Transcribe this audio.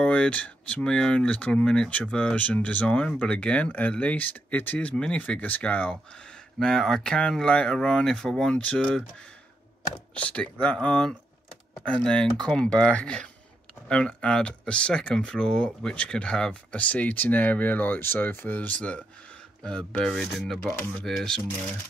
To my own little miniature version design, but again, at least it is minifigure scale. Now I can later on, if I want to, stick that on and then come back and add a second floor, which could have a seating area like sofas that are buried in the bottom of here somewhere.